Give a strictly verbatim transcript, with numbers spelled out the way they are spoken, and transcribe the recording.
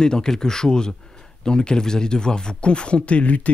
Dans quelque chose dans lequel vous allez devoir vous confronter, lutter.